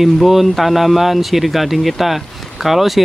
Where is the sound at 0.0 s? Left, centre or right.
Centre.